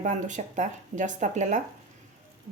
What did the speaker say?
बांधू शकता. जास्त आपल्याला.